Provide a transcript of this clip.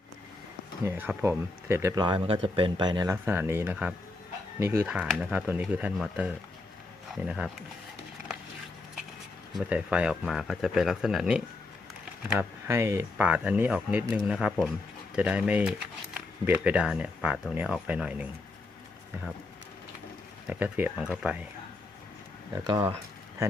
เนี่ยครับผมเสร็จเรียบร้อยมันก็จะเป็นไปในลักษณะนี้นะครับ นี่คือฐานนะครับ ตัวนี้คือแท่นมอเตอร์ นี่นะครับ เมื่อใส่ไฟออกมาก็จะเป็นลักษณะนี้ นะครับ ให้ปาดอันนี้ออกนิดนึงนะครับผมจะได้ไม่ เบียดเพดานเนี่ยปาดตรงนี้ออกไปหน่อยหนึ่ง นะครับ แล้วก็เสียบมันเข้าไป แล้วก็แท่น